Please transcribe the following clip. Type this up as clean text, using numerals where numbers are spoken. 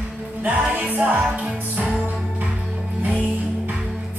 Now you're talking to me.